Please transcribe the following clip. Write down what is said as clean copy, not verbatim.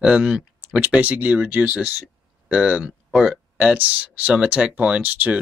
which basically reduces or adds some attack points to